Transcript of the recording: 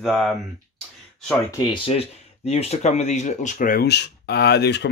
Sorry, cases. They used to come with these little screws. They used to come